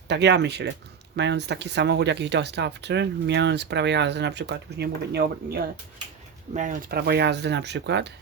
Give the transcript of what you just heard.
Tak ja myślę. Mając taki samochód jakiś dostawczy, mając prawo jazdy na przykład, już nie mówię, nie mając prawo jazdy na przykład.